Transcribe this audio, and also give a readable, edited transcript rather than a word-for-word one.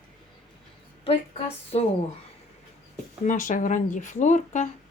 Пикассо. Наша грандіфлорка.